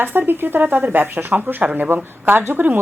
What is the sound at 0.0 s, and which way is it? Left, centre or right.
A woman's voice, right.